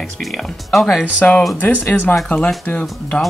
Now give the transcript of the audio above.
Next video. Okay, so this is my collective Dollar.